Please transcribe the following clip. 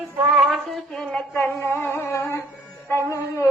போடு சின்ன கண்ணு தண்ணியே.